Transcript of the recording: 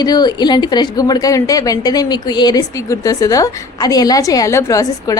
మీరు ఇలాంటి ఫ్రెష్ గుమ్మడికాయ ఉంటే వెంటనే మీకు ఏ రెసిపీ గుర్తొస్తుందో అది ఎలా చేయాలో ప్రాసెస్ కూడా.